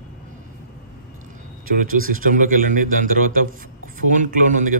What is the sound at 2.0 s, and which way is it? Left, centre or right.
Speech, right.